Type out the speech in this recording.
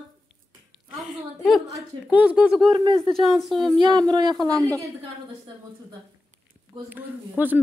Al o zaman telefonu aç hep. Göz gözü görmezdi Cansum. Yağmura yakalandık. Nereye geldik arkadaşlar motorda? Göz görmüyor. Gözüm.